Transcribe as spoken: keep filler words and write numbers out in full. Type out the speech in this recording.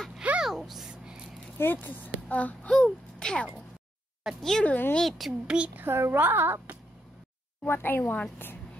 House. It's a hotel. But you don't need to beat her up. What I want.